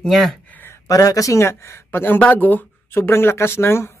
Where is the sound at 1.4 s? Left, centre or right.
Left.